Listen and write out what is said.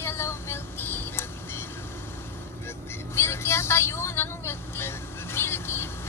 Hello, milk tea. Milk tea. Milk tea. Milky yata yun. Anong milk tea? Milky.